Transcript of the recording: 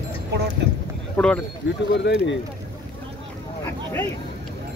पुढं. युट्यूबवर जाईल हे.